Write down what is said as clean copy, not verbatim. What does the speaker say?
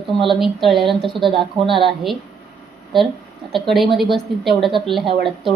तुम्हाला मी तळल्यानंतर सुद्धा दाखवणार आहे. तर आता कढईमध्ये बसतील तेवढ्याच आपल्याला ह्या वड्यात तळून.